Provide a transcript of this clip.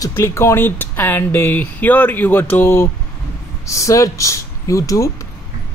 Click on it and here you go to search YouTube.